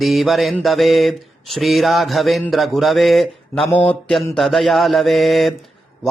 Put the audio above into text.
ಇಂದೀವರೇಂದವೇ ಶ್ರೀರಾಘವೇಂದ್ರ ಗುರವೇ ನಮೋತ್ಯಂತದಯಾಲವೇ.